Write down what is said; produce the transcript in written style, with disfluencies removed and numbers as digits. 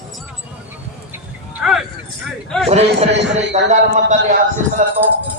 శ్రీ శ్రీ శ్రీ గంగారమ్మ తల్లి ఆశీస్సులతో.